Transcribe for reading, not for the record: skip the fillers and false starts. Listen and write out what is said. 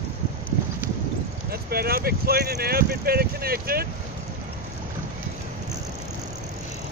That's better, a bit cleaner now, a bit better connected.